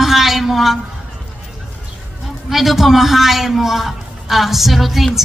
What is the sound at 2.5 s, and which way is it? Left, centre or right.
A woman's voice, centre.